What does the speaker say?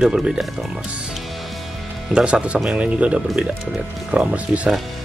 Udah berbeda Chromers. Ntar satu sama yang lain juga udah berbeda. Tuh lihat, Chromers bisa.